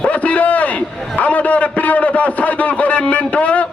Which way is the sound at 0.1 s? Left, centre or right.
Left.